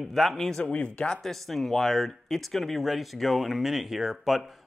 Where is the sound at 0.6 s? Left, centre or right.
Left.